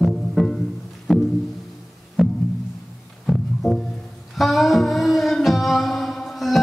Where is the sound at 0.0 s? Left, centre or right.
Centre.